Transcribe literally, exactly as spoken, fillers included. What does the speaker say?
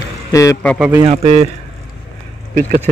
ये पापा भी यहाँ पे बीज का।